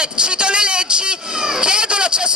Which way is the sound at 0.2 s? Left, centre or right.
Right.